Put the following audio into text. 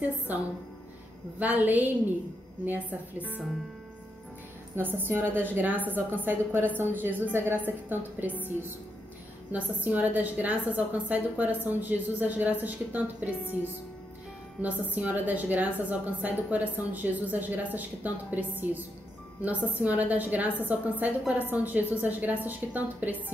Intercessão, valei-me nessa aflição. Nossa Senhora das Graças, alcançai do coração de Jesus a graça que tanto preciso. Nossa Senhora das Graças, alcançai do coração de Jesus as graças que tanto preciso. Nossa Senhora das Graças, alcançai do coração de Jesus as graças que tanto preciso. Nossa Senhora das Graças, alcançai do coração de Jesus as graças que tanto preciso.